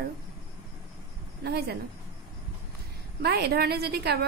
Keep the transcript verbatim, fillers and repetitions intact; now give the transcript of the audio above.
নহয় জানো? বা এইধৰণে যদি কাৰোবাৰ।